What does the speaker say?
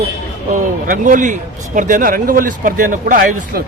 ರಂಗೋಲಿ ಸ್ಪರ್ಧೆಯನ್ನು, ರಂಗವಲ್ಲಿ ಸ್ಪರ್ಧೆಯನ್ನು ಕೂಡ ಆಯೋಜಿಸಲಾಗಿದೆ.